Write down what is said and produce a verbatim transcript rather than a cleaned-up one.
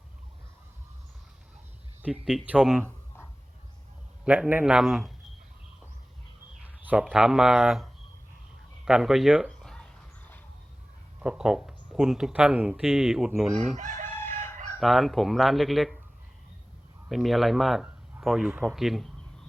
ที่ติชม และแนะนำ สอบถามมา กันก็เยอะ ก็ขอบคุณทุกท่านที่อุดหนุน ร้านผมร้านเล็กๆ ไม่มีอะไรมาก พออยู่พอกิน